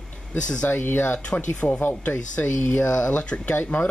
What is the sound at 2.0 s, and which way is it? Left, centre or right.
Speech, left.